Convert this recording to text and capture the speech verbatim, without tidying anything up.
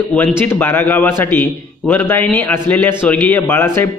वंचित बारा गावासाठी वरदायिनी असलेल्या स्वर्गीय बाळासाहेब.